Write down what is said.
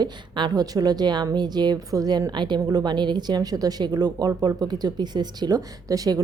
আর হচ্ছিলো যে আমি যে ফ্রোজেন আইটেমগুলো বানিয়ে রেখেছিলাম তো সেগুলো অল্প অল্প কিছু পিসেস ছিল, তো সেগুলো।